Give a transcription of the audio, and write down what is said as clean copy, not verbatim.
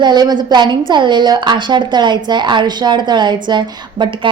झाले, माझं प्लॅनिंग चाललेलं, आषाढ तळायचं आहे, आषाढ तळायचं आहे, बट काय.